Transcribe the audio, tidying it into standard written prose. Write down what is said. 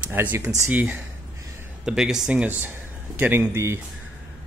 As you can see, the biggest thing is getting the